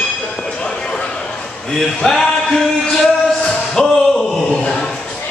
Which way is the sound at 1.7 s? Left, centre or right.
Centre.